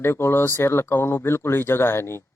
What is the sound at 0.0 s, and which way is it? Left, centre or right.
Speech, left.